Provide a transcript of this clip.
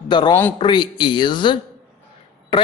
The wrong tree is.